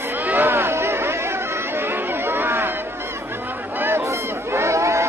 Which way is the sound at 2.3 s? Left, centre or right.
Right.